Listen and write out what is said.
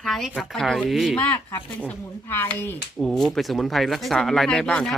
ไคร้ค่ะ ตะไคร้ ประโยชน์มีมากค่ะ เป็นสมุนไพร โอ้เป็นสมุนไพรรักษาอะไรได้บ้างครับ